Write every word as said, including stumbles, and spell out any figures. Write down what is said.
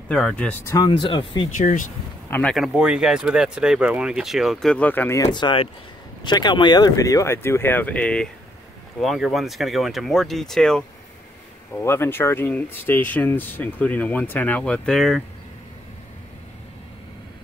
There are just tons of features. I'm not gonna bore you guys with that today, but I wanna get you a good look on the inside. Check out my other video. I do have a longer one that's gonna go into more detail. eleven charging stations, including a one ten outlet there.